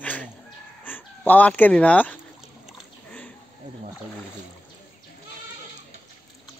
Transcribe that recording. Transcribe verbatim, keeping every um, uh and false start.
পা আটকে নি না।